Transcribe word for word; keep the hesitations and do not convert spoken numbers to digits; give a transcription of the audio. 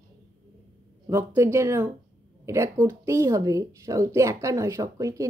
ভক্তের যেন এটা করতেই হবে, শুধু একা নয়, সকলকে।